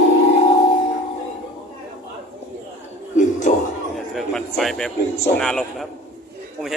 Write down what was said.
หนึ่งสอง เนี่ยเครื่องปั่นไฟแบบ หนึ่งสอง อนาล็อกนะครับไม่ใช่